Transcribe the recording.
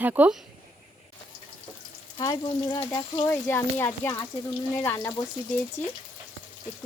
থাকো। হাই বন্ধুরা, দেখো এই যে আমি আজকে আঁচের উনুনে রান্না বসিয়ে দিয়েছি। একটু।